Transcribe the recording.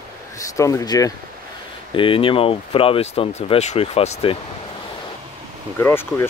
Stąd, gdzie nie ma uprawy, stąd weszły chwasty. Groszków.